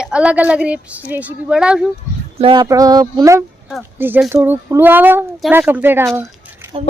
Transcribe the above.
અલગ અલગ રેસીપી બનાવશું ને આપણે પૂનમ રિઝલ્ટ થોડું પેલું આવે ના કમ્પ્લીટ આવે.